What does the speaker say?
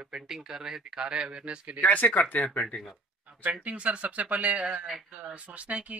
Painting कर रहे हैं, दिखा रहे हैं अवेयरनेस के लिए। कैसे करते हैं पेंटिंग आप? पेंटिंग सर सबसे पहले सोचते हैं कि।